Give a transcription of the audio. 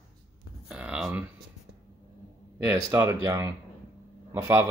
Yeah, started young. My father